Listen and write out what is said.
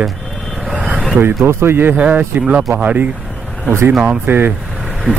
तो दोस्तों ये है शिमला पहाड़ी, उसी नाम से।